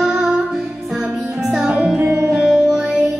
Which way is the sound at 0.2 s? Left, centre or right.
Centre.